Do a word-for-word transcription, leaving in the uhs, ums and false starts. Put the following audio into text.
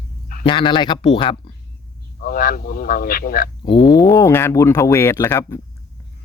งานอะไรครับปู่ครับ เอางานบุญบางอย่างนี่แหละ โอ้งานบุญพเวทเหรอครับ